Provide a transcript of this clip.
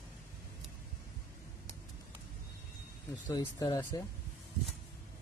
दोस्तों इस तरह से।